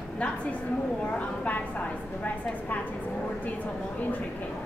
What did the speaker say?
That is more on the back side. The right side pattern is more detailed, more intricate.